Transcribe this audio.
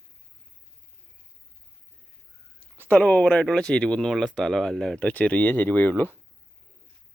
സ്ഥലം ഓവറായിട്ടുള്ള ചെരിവൊന്നുമുള്ള സ്ഥലമല്ല കേട്ടോ, ചെറിയ ചെരിവേ ഉള്ളൂ.